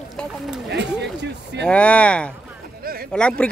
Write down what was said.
กำลังปรึก